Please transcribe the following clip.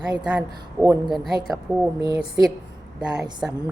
ให้ท่านโอนเงินให้กับผู้มีสิทธิ์ได้สำ